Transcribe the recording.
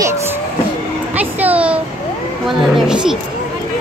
I saw one of their sheep.